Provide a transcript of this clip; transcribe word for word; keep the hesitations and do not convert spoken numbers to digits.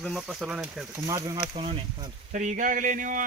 ಭೀಮಪ್ಪ ಸಲೋಣ ಅಂತ ಹೇಳ್ರಿ. ಕುಮಾರ್ ಭೀಮಾ ಸೋನೋನಿ. ಸರ್, ಈಗಾಗಲೇ ನೀವು.